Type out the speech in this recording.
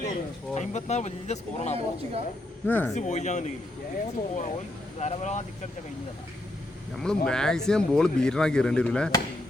54 വലിയ സ്കോറാണ്. Six പോയില്ലാന്നുണ്ടെങ്കിൽ six അരപരാ six അടിച്ചാൽ കഴിഞ്ഞതല്ല. നമ്മൾ മാക്സിമം ബോൾ ബീറ്ററാക്കി എറിയേണ്ടി വരില്ലേ?